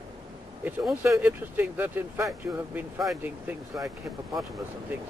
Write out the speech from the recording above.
It's also interesting that, in fact, you have been finding things like hippopotamus and things.